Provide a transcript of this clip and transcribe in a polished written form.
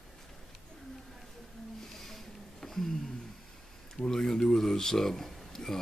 What are they gonna do with those,